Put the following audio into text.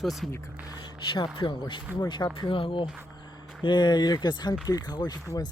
좋습니까? 쇼핑하고 싶으면 쇼핑하고, 예, 이렇게 산길 가고 싶으면.